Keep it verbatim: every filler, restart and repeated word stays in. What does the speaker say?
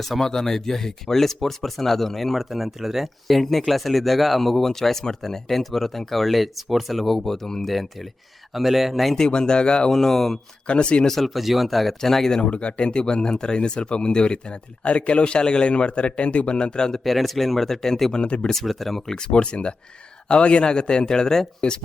ಸಮಾಧಾನ ಇದೆಯಾ ಹೇಗೆ? ಒಳ್ಳೆ ಸ್ಪೋರ್ಟ್ಸ್ ಪರ್ಸನ್ ಆದವನು ಏನು ಮಾಡ್ತಾನೆ ಅಂತ ಹೇಳಿದ್ರೆ, ಎಂಟನೇ ಕ್ಲಾಸಲ್ಲಿ ಇದ್ದಾಗ ಆ ಮಗು ಒಂದು ಚಾಯ್ಸ್ ಮಾಡ್ತಾನೆ, ಟೆಂತ್ ಬರೋ ತನಕ ಒಳ್ಳೆ ಸ್ಪೋರ್ಟ್ಸಲ್ಲಿ ಹೋಗ್ಬೋದು ಮುಂದೆ ಅಂತೇಳಿ. ಆಮೇಲೆ ನೈನ್ತಿಗೆ ಬಂದಾಗ ಅವನು ಕನಸು ಇನ್ನೂ ಸ್ವಲ್ಪ ಜೀವಂತ ಆಗುತ್ತೆ, ಚೆನ್ನಾಗಿದ್ದಾನೆ ಹುಡುಗ, ಟೆಂತಿಗೆ ಬಂದ ನಂತರ ಇನ್ನೂ ಸ್ವಲ್ಪ ಮುಂದೆ ಬರೀತಾನೆ ಅಂತೇಳಿ. ಆದರೆ ಕೆಲವು ಶಾಲೆಗಳು ಏನು ಮಾಡ್ತಾರೆ, ಟೆಂತಿಗೆ ಬಂದ ನಂತರ ಒಂದು ಪೇರೆಂಟ್ಸ್ಗಳು ಏನು ಮಾಡ್ತಾರೆ, ಟೆಂತಿಗೆ ಬಂದ ನಂತರ ಬಿಡಿಸ್ಬಿಡ್ತಾರೆ ಮಕ್ಕಳಿಗೆ ಸ್ಪೋರ್ಟ್ಸಿಂದ. ಅವಾಗ ಏನಾಗುತ್ತೆ ಅಂತ ಹೇಳಿದ್ರೆ.